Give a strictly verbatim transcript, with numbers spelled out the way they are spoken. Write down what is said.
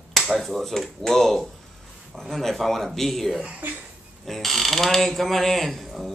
I said, whoa, I don't know if I want to be here. And he said, come on in, come on in.